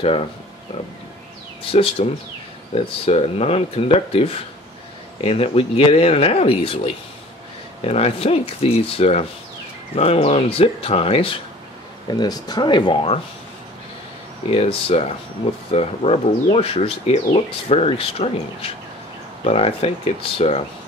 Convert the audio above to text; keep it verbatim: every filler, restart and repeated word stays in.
Uh, uh, system that's uh, non-conductive and that we can get in and out easily. And I think these uh, nylon zip ties and this Tyvar is uh, with the rubber washers, it looks very strange, but I think it's uh,